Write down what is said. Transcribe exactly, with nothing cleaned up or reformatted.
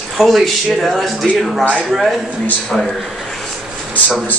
Holy shit, L S D and rye bread? Fire. Some.